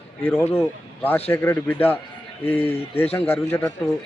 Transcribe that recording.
ఈరోజు రాజశేఖర రెడ్డి బిడ్డ ఈ దేశం గర్వించేటట్టు.